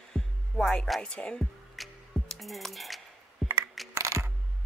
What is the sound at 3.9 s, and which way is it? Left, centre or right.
Coin, right.